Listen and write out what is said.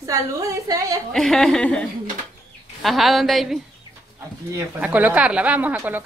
Salud, dice ella. Ajá, ¿dónde hay? Aquí, a colocarla, vamos a colocarla.